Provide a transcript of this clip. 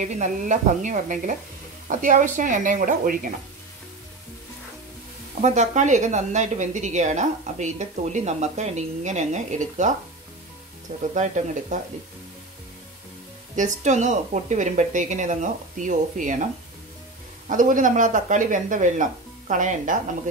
Gravy നല്ല ഭംഗി വരണമെങ്കിൽ അത്യാവശ്യം എണ്ണയും കൂടെ ഒഴിക്കണം. അപ്പോൾ തക്കാളിയൊക്കെ നന്നായിട്ട് വെന്തിരിക്കുകയാണ്. അപ്പോൾ ഇതിന്റെ തൊലി നമുക്ക് ഇങ്ങനെ അങ്ങ് എടുക്കുക, ചെറുതായിട്ടങ്ങ് എടുക്കുക. ജസ്റ്റ് ഒന്ന് പൊട്ടി വരുമ്പോഴത്തേക്കിന് ഇതങ്ങ് തീ ഓഫ് ചെയ്യണം. അതുപോലെ നമ്മൾ ആ തക്കാളി വെന്ത വെള്ളം കളയണ്ട, നമുക്ക്.